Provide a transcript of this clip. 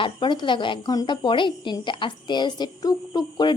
তারপরে তো দেখো 1 ঘন্টা পরে ট্রেনটা আস্তে আস্তে টুক টুক করে।